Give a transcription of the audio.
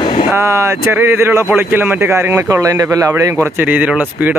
ചെറിയ രീതിയിലുള്ള പൊളിക്കലും മറ്റു കാര്യങ്ങളൊക്കെ ഉള്ളതിന്റെ പേരിൽ അവിടെയും കുറച്ച് രീതിയിലുള്ള സ്പീഡ്.